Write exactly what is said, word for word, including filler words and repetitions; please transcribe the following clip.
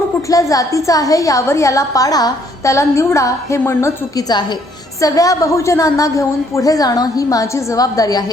कुठल्या जातीचा आहे यावर याला पाडा, त्याला निवडा हे म्हणणं चुकीचं आहे. सगळ्या बहुजनांना घेऊन पुढे जाणं ही माझी जबाबदारी आहे.